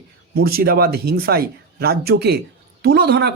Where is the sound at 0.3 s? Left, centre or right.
Right.